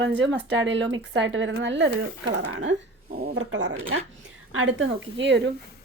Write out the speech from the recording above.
Orange mustard yellow mix ആയിട്ട് വരുന്ന നല്ലൊരു കളറാണ്, ഓവർ കളറല്ല. അടുത്ത് നോക്കിക്കേ, ഒരു